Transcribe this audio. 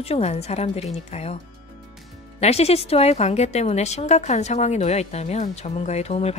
소중한 사람들이니까요. 나르시시스트와의 관계 때문에 심각한 상황에 놓여 있다면 전문가의 도움을